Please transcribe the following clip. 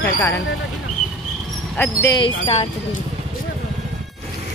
कारण अद्दे स्टार।